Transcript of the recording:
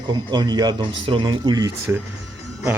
Oni jadą stroną ulicy. A,